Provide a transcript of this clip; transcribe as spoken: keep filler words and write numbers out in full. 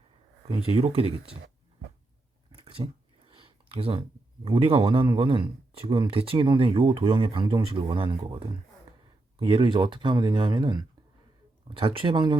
그럼 이제 이렇게 되겠지. 그치? 그래서 우리가 원하는 거는 지금 대칭 이동된 요 도형의 방정식을 원하는 거거든. 얘를 이제 어떻게 하면 되냐면은 자취의 방정.